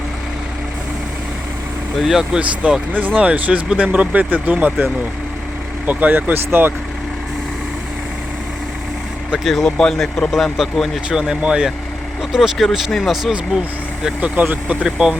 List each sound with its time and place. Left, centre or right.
2.0 s speech: centre; by 6.7 s right
9.4 s speech: centre
9.6 s speech: centre
10.3 s speech: centre
11.1 s speech: centre
14.2 s speech: right
14.8 s speech: centre